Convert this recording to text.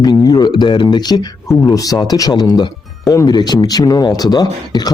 Bin euro değerindeki Hublot saati çalındı. 11 Ekim 2016'da.